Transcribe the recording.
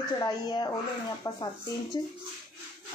چوڑائی ہے، اوہ لینی آپاں 7 انچ۔